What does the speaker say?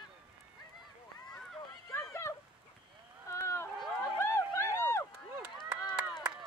Go, go! Oh, go, go!